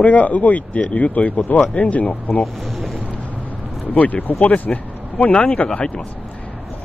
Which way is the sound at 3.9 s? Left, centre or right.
Left.